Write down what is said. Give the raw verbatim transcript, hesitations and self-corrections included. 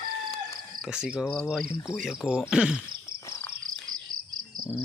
Kasi kawawa yung kuya ko. Kung